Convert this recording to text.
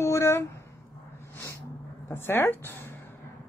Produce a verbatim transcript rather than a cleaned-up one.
Tá certo?